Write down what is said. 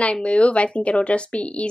I move, I think it'll just be